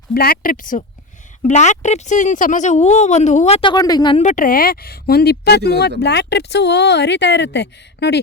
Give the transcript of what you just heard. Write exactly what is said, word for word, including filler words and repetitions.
Black trips black ಟ್ರಿಪ್ಸಿನ ಸಮಸ್ಯೆ. ಹೂವು ಒಂದು ಹೂವು ತಗೊಂಡು ಹಿಂಗೆ ಅಂದ್ಬಿಟ್ರೆ ಒಂದು ಇಪ್ಪತ್ತು ಮೂವತ್ತು ಬ್ಲ್ಯಾಕ್ ಟ್ರಿಪ್ಸು ಹರಿತಾ ಇರುತ್ತೆ ನೋಡಿ.